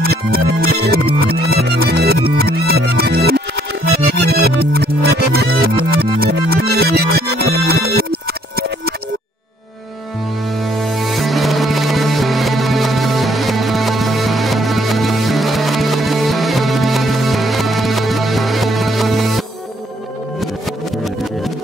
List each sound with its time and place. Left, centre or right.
0.0 s music: right
10.6 s music: centre